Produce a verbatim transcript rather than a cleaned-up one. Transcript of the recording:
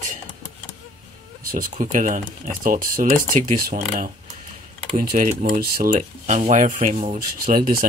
This was quicker than I thought. So let's take this one now. Go into edit mode, select and wireframe mode, select this.